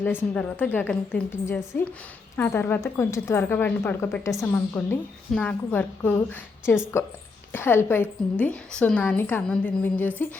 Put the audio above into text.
వేసిన తర్వాత గగన్కి తినిపించేసి ఆ తర్వాత కొంచెం త్వరగా వాడిని పడుకోబెట్టేసాం అనుకోండి, నాకు వర్క్ చేసుకో హెల్ప్ అవుతుంది. సో నానికి అన్నం తినిపించేసి.